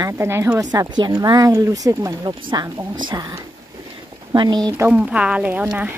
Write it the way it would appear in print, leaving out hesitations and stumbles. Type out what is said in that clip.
แต่ในโทรศัพท์เขียนว่ารู้สึกเหมือน-3 องศา วันนี้ต้มพาแล้วนะ